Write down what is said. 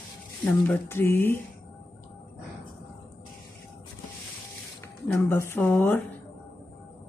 Number 3, number 4.